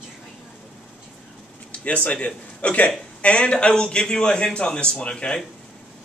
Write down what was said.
Yes, I did. Okay, and I will give you a hint on this one, okay?